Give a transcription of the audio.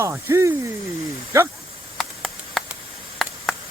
시작!